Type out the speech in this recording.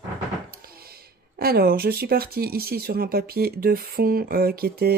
Alors, je suis partie ici sur un papier de fond qui était